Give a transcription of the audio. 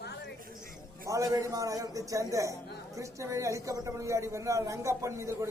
பாலவேடி மாநகரத்தைச் சேர்ந்த கிருஷ்ணவேணி அளிக்கப்பட்ட மணியாடி வென்றால் ரங்கப்பன் மீது.